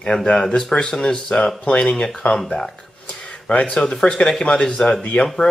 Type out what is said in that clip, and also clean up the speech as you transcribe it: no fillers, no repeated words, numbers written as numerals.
And this person is planning a comeback, right? So the first card that came out is the Emperor.